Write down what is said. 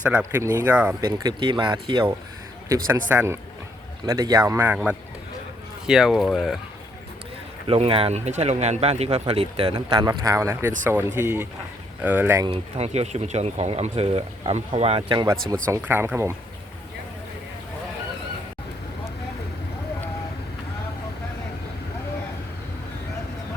สำหรับคลิปนี้ก็เป็นคลิปที่มาเที่ยวคลิปสั้นๆ ไม่ได้ยาวมากมา เที่ยว โรงงานไม่ใช่โรงงานบ้านที่เขาผลิตน้ำตาลมะพร้าวนะเป็นโซนที่ แหล่งท่องเที่ยวชุมชนของอำเภออัมพวาจังหวัดสมุทรสงครามครับผม